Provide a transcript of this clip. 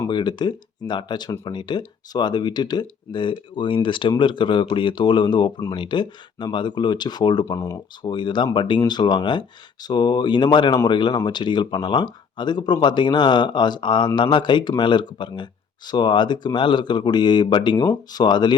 நம்ம எடுத்து இந்த அட்டாச்மெண்ட் பண்ணிவிட்டு, ஸோ அதை விட்டுட்டு இந்த இந்த ஸ்டெம்மில் இருக்கக்கூடிய தோலை வந்து ஓப்பன் பண்ணிவிட்டு நம்ம அதுக்குள்ளே வச்சு ஃபோல்டு பண்ணுவோம். ஸோ இதுதான் பட்டிங்குன்னு சொல்லுவாங்க. ஸோ இந்த மாதிரியான முறைகளை நம்ம செடிகள் பண்ணலாம். அதுக்கப்புறம் பார்த்திங்கன்னா அந்த அண்ணா கைக்கு மேலே இருக்குது பாருங்கள். ஸோ அதுக்கு மேலே இருக்கக்கூடிய பட்டிங்கும், ஸோ அதுலேயும்.